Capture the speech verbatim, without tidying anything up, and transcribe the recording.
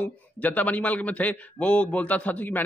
जनता मनीमाल में थे, वो बोलता था कि मैंने।